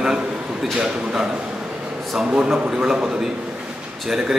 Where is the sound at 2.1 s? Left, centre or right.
Centre.